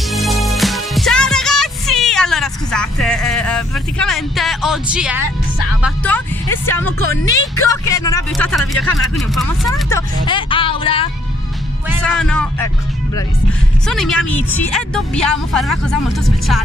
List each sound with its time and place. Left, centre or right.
0.1 s music: centre
5.8 s speech: centre
6.9 s speech: left
7.6 s speech: centre
12.1 s speech: centre
13.8 s speech: centre